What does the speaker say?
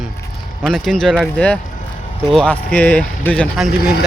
অনেক এনজয় লাগছে। তো আজকে দুইজন পাঞ্জাবি।